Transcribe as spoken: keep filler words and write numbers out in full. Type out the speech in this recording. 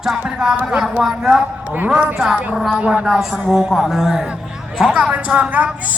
จะเป็นการประกาศรางวัลครับ เริ่มจากรางวัลดาวซัลโวก่อนเลย ขอกราบเรียนเชิญครับ